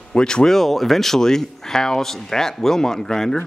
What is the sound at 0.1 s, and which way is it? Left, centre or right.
Speech, left.